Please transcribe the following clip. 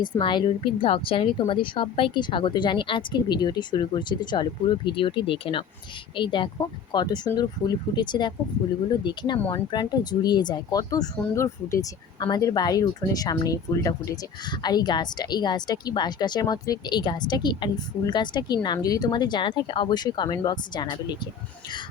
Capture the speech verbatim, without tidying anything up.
Smile অর্পিত blog চ্যানেলে তোমাদের সবাইকে স্বাগত জানিয়ে আজকের ভিডিওটি শুরু করছি। তো চলো পুরো ভিডিওটি দেখে নাও। এই দেখো কত সুন্দর ফুল ফুটেছে, দেখো ফুলগুলো দেখে না মন প্রাণটা জুড়িয়ে যায়, কত সুন্দর ফুটেছে। আমাদের বাড়ির উঠোনের সামনে এই ফুলটা ফুটেছে। আর এই গাছটা, এই গাছটা কি বাঁশ গাছের মতো দেখতে, এই গাছটা কি আর এই ফুল গাছটা কি নাম যদি তোমাদের জানা থাকে অবশ্যই কমেন্ট বক্সে জানাবে লিখে।